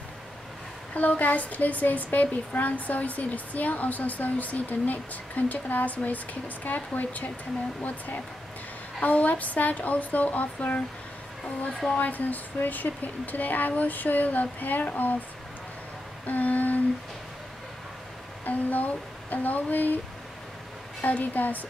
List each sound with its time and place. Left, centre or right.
0.9 s a woman's voice: left
9.0 s speech: left
12.0 s a woman's voice: left
16.3 s humming: left
18.4 s a woman's voice: left
21.0 s a woman's voice: left